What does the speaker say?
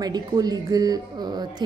Medico legal.